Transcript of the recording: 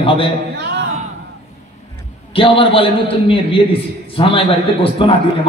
হবে? কেউ আবার বলে নতুন মেয়ের বিয়ে দিছি, জামাই বাড়িতে গোস্ত না দিলে।